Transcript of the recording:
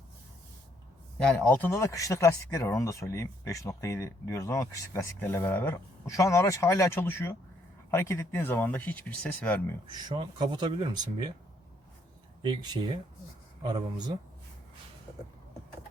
Yani altında da kışlık lastikleri var, onu da söyleyeyim. 5.7 diyoruz ama kışlık lastiklerle beraber. Şu an araç hala çalışıyor. Hareket ettiğin zaman da hiçbir ses vermiyor. Şu an kapatabilir misin bir şeyi, arabamızı?